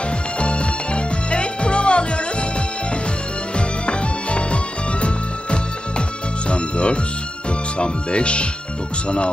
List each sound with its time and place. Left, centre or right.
0.3 s music: left
3.5 s music: left
7.8 s speech: left